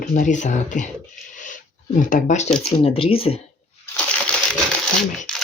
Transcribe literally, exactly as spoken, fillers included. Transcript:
Нарізати. Ну, так, бачите, оці надрізи. Саме.